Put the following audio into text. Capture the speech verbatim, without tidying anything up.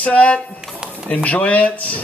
Set. Enjoy it.